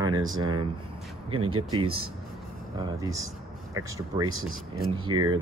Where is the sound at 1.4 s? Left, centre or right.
Right.